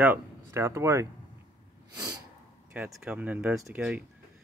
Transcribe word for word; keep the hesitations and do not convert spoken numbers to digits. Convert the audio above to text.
Out. Stay out the way. Cat's coming to investigate.